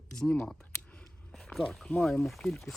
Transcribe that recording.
знімати. Так, маємо в кількості.